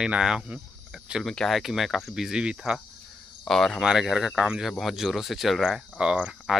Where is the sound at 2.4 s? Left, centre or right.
Centre.